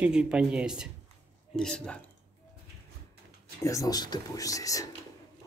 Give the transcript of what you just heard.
Чуть-чуть поесть. Иди сюда. Я знал, что ты будешь здесь.